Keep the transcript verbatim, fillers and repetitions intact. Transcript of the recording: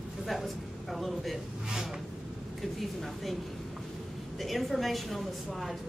Because that was a little bit um, confusing my thinking. The information on the slides.